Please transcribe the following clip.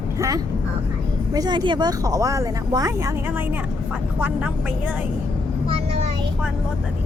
ฮะ ขอใคร ไม่ใช่ที่เบอร์ขอว่าเลยนะว้ายอะไรอะไรเนี่ยฝันควันดำปีเลย ควันอะไร ควันรถอะดิ